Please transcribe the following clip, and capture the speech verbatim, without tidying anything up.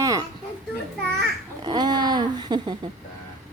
อ่า